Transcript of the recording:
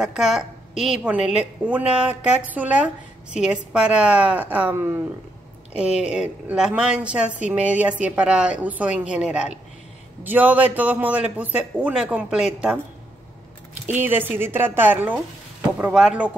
Acá y ponerle una cápsula si es para las manchas y media si es para uso en general. Yo de todos modos le puse una completa y decidí tratarlo o probarlo.